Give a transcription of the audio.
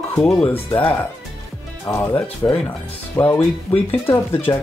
Cool is that? Oh, that's very nice. Well, we picked up the Jack.